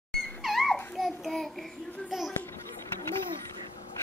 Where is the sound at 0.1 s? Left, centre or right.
Centre.